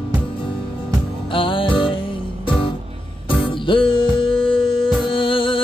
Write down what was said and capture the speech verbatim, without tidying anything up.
I love.